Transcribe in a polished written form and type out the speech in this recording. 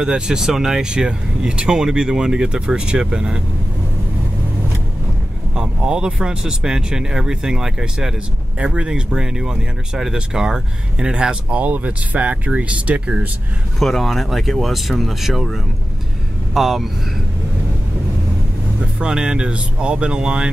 That's just so nice, you don't want to be the one to get the first chip in it. All the front suspension, everything, like I said, everything's brand new on the underside of this car, and it has all of its factory stickers put on it like it was from the showroom. The front end has all been aligned.